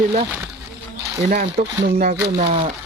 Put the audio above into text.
Sila. Inaantok nung nako na.